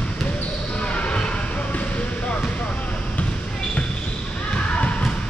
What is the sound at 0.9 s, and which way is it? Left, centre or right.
Basketball bounce, left.